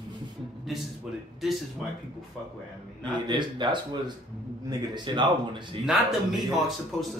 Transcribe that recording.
This is why people fuck with anime. That's what, nigga, the shit I want to see. Not the Mihawk supposed to.